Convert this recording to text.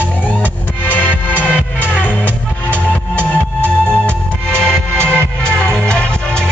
(no speech)